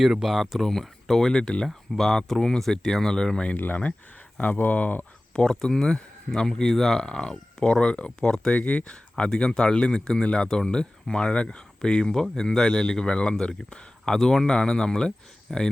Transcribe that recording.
ഈ ഒരു bathroom, ടോയ്ലറ്റില്ല, bathroom set ചെയ്യാന്നുള്ളൊരു മൈൻഡിലാണ്. അപ്പോൾ പുറത്തുനിന്ന് നമുക്കിത് പുറത്തേക്ക് അധികം തള്ളി നിൽക്കുന്നില്ലാത്തതുകൊണ്ട് മഴ പെയ്യുമ്പോൾ എന്തായാലും അതിലേക്ക് വെള്ളം തെറിക്കും. അതുകൊണ്ടാണ് നമ്മൾ.